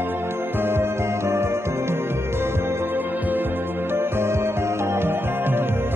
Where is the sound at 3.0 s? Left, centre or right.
Right.